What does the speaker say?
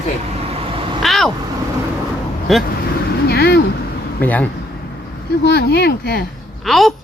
เอ้า ยัง ไม่ยัง คือห้องแห้งแท้ เอา